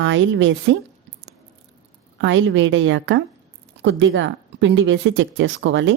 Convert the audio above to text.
Oil వేసి, oil వేడయ్యాక కొద్దిగా పిండి వేసి చెక్ చేసుకోవాలి.